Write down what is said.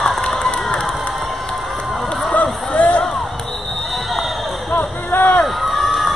Let's go, Sid! Let's go, Peter!